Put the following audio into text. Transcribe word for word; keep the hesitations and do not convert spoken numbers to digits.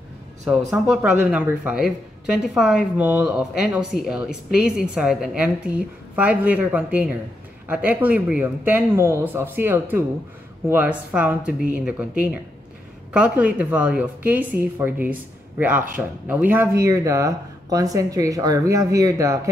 So sample problem number five, twenty-five mole of N O C L is placed inside an empty five liter container. At equilibrium, ten moles of C L two was found to be in the container. Calculate the value of K C for this reaction. Now we have here the concentration, or we have here the